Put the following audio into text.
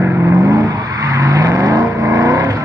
(no speech)